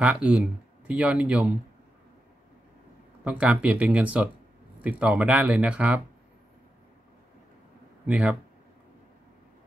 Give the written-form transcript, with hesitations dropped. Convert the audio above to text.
ระอื่นที่ยอดนิยม ต้องการเปลี่ยนเป็นเงินสดติดต่อมาได้เลยนะครับ นี่ครับ